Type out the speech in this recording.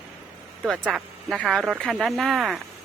ตรวจจับนะคะ รถคันด้านหน้า